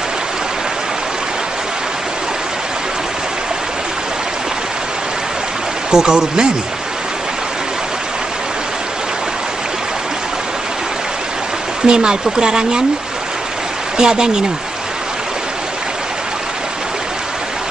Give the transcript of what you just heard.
කෝ කවුරුත් නෑනේ. මේ මල් පොකුර අරන් යන්න. එයා දැන් එනවා.